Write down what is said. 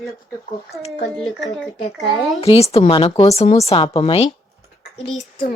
క్రీస్తు మన కోసము శాపమై. క్రీస్తు.